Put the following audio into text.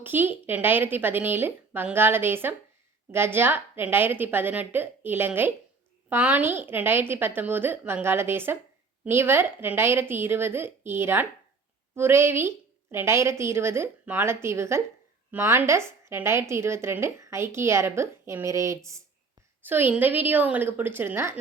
ஒக்கி 2017 வங்காளதேசம், கஜா 2018 இலங்கை, பானி 2019 வங்காளதேசம், Nivar 2020 Iran, Burevi 2020 மாலத்தீவுகள், Mandous 2022 ஐக்கிய அரபு எமிரேட்ஸ். ஸோ இந்த வீடியோ உங்களுக்கு பிடிச்சிருந்தா